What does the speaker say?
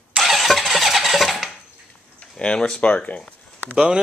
And we're sparking. Bonus.